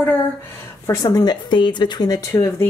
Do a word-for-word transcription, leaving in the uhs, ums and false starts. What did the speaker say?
For something that fades between the two of these.